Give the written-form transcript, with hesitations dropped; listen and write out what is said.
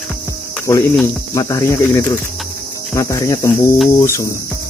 Boleh ini mataharinya kayak gini terus. Mataharinya tembus semua.